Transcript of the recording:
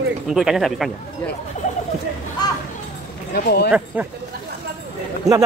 Untuk ikannya saya habiskan ya. Ya. Bentar.